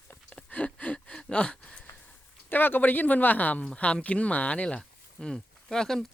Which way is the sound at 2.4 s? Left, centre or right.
Left.